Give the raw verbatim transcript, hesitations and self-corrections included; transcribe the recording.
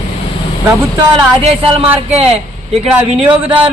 ప్రభుత్వాల ఆదేశాల మేరకే ఇక్కడ వినియోగదారులు.